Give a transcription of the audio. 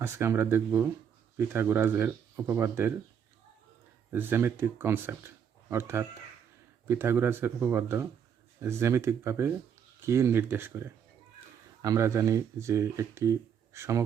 আজকে আমরা দেখব পিথাগোরাসের উপপাদ্যের জ্যামিতিক কনসেপ্ট, অর্থাৎ পিথাগোরাসের উপপাদ্য জ্যামিতিকভাবে কী নির্দেশ করে। আমরা জানি যে একটি।